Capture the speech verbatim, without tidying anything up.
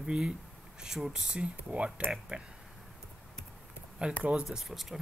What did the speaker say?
We should see what happened. I'll close this first. Okay.